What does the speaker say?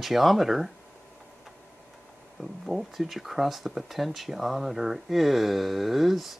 Potentiometer. The voltage across the potentiometer is